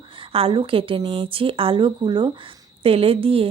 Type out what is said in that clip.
আলু কেটে নিয়েছি। আলুগুলো তেলে দিয়ে।